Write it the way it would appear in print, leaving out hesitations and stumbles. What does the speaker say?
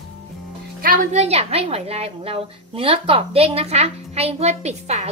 ถ้าเพื่อนๆอยากให้หอยลายของเราเนื้อกรอบเด้งนะคะ ให้เพื่อนปิดฝา